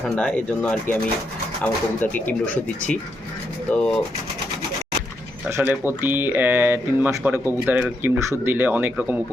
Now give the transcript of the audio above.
ঠান্ডা, এর জন্য আর কি আমি আমার কবুতরকে কৃমির ওষুধ দিচ্ছি। তো আসলে প্রতি 3 মাস পরে কবুতরের কৃমির ওষুধ দিলে অনেক রকম।